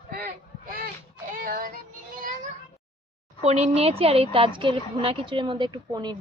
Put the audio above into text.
পনির নিয়েছি, আর এই আজকের ভুনা খিচুড়ির মধ্যে একটু পনির।